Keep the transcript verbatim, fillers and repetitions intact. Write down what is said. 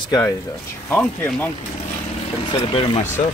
This guy is a chunky monkey. Couldn't said it better myself.